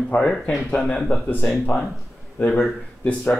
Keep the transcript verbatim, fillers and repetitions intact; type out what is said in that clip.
Empire came to an end at the same time. They were destructed.